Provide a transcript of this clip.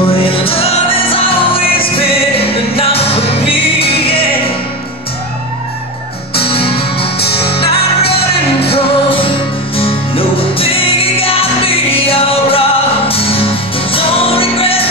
Your love has always been enough for me, yeah. Not running from no thing you got me all wrong. Don't regret.